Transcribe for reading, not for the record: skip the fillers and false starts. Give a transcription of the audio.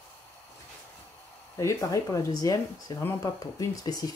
Vous voyez, pareil pour la deuxième, c'est vraiment pas pour une spécifique.